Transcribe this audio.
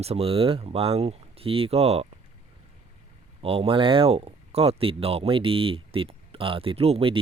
เสมอบางทีก็ ออกมาแล้วก็ติดดอกไม่ดีติดลูกไม่ดี